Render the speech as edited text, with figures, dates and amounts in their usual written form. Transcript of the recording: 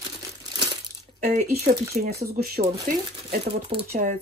Еще печенье со сгущенкой. Это вот получается.